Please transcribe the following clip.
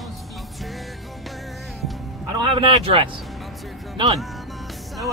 I don't have an address. None. No.